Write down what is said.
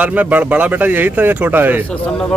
में बड़ा बेटा यही था या छोटा है?